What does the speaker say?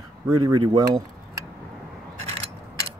Really, really well.